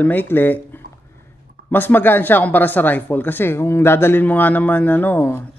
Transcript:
Maikli, mas magaan siya kumpara sa rifle kasi kung dadalhin mo nga naman ano,